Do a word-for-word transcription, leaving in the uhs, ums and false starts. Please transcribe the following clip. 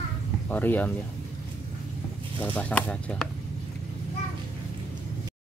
Ori ya Om ya. Tinggal pasang saja.